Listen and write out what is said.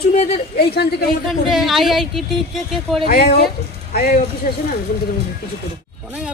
মেয়েদের এইখান থেকে আমাদের করে দিয়েছিল। আইআইটি থেকে করে দিয়েছে। আইআই অফিস আছে না, ওখান থেকে আমাদের কিছু করে অনেক।